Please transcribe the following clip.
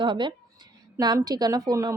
হবে। নাম, ঠিকানা, ফোন।